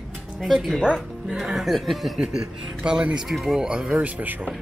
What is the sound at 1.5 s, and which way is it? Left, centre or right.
Speech, centre.